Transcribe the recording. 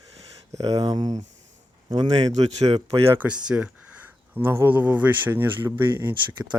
Вони йдуть по якості на голову вище, ніж будь-який інший китайський.